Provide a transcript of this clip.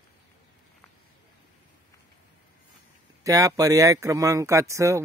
त्या पर्याय क्रमांकाचं.